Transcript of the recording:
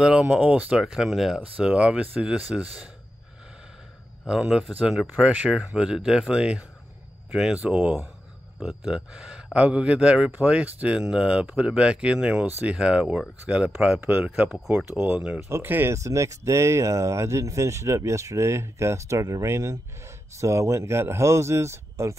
Let all my oil start coming out. So obviously this is, I don't know if it's under pressure, but it definitely drains the oil. But I'll go get that replaced and put it back in there, and we'll see how it works. Got to probably put a couple quarts of oil in there as well. Okay, it's the next day. I didn't finish it up yesterday. It got started raining. So I went and got the hoses.